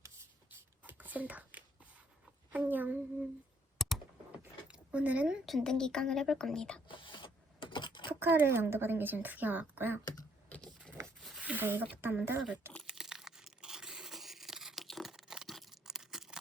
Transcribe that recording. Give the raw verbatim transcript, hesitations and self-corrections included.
센터. 안녕. 오늘은 준등기 깡을 해볼 겁니다. 포카를 양도받은 게 지금 두 개 왔고요. 이거 이것부터 한번 뜯어볼게요.